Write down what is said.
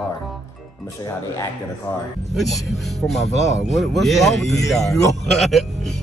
I'm gonna show you how they act in a car. For my vlog. What's wrong with this guy?